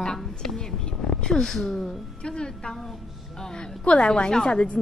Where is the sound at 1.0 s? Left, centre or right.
Left.